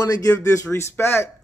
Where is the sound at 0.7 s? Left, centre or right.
Left.